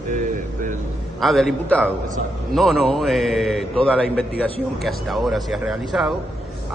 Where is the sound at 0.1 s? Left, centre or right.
Right.